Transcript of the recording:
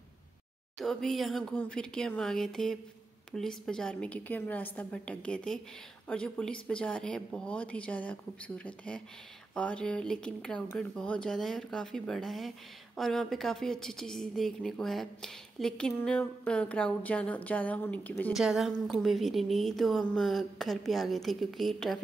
तो अभी यहाँ घूम फिर के हम आ गए थे पुलिस बाज़ार में, क्योंकि हम रास्ता भटक गए थे। और जो पुलिस बाज़ार है बहुत ही ज़्यादा खूबसूरत है और लेकिन क्राउडेड बहुत ज़्यादा है और काफ़ी बड़ा है और वहाँ पे काफ़ी अच्छी अच्छी चीज़ें देखने को है। लेकिन क्राउड ज़्यादा होने की वजह ज़्यादा हम घूमे फिरे नहीं, तो हम घर पे आ गए थे क्योंकि ट्रैफिक।